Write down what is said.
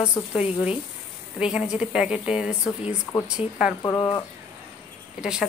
Soup তৈরি করি। তবে এখানে যেহেতু প্যাকেটের স্যুপ ইউজ করছি, তারপরও এটার সাথে।